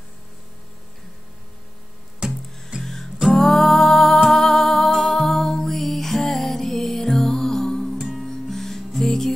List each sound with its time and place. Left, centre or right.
2.2 s music: centre
2.8 s music: centre
8.0 s music: centre
8.3 s music: centre